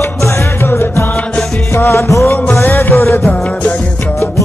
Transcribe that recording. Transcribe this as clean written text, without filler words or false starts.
مئے دردانگیں۔ سالو مئے دردانگیں، سالو۔